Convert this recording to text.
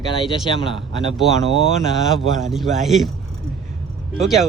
આવી જશે હમણાં. અને ભણો ને ભણાની વાઈફ, શું કેવું?